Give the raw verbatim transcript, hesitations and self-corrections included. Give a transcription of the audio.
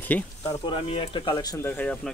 তারপর আমি একটা কালেকশন দেখাই আপনাকে।